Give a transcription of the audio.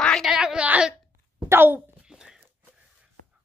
Don't.